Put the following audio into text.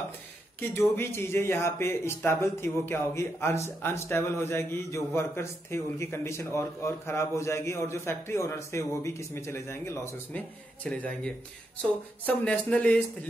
कि जो भी चीजें यहाँ पे स्टेबल थी वो क्या होगी, अनस्टेबल हो जाएगी। जो वर्कर्स थे उनकी कंडीशन और खराब हो जाएगी और जो फैक्ट्री ओनर्स थे वो भी किस में चले जाएंगे, लॉसेस में चले जाएंगे। So some nationalist.